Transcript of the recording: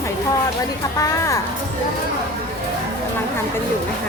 หอยทอดสวัสดีค่ะป้า กำลังทำกันอยู่นะคะ